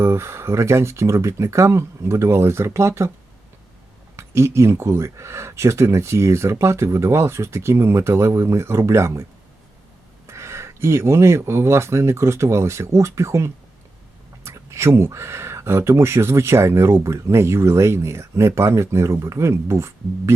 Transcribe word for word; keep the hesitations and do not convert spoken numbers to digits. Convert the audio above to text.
Радянським робітникам видавалася зарплата, і інколи частина цієї зарплати видавалася ось такими металевими рублями. І вони, власне, не користувалися успіхом. Чому? Тому що звичайний рубль, не ювілейний, не пам'ятний рубль, він був